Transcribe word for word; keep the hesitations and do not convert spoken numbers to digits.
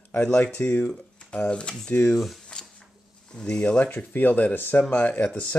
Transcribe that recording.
I'd like to uh, do the electric field at a semi at the